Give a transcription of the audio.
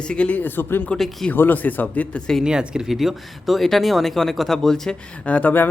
Basically supreme কোর্টে কী হলো শেষ অবধি, তো সেই নিয়ে আজকের ভিডিও। তো এটা নিয়ে অনেকে অনেক কথা বলছে, তবে আমি